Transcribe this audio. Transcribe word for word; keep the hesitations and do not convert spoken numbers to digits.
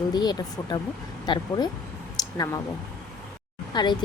দিয়ে এটা ফোটাবো, তারপরে নামাবো। আর এই।